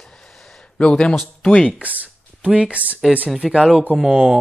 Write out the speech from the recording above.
Luego tenemos Tweaks. Tweaks significa algo como.